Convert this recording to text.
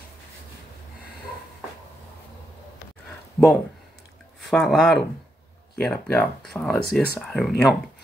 Bom, falaram que era para fazer essa reunião.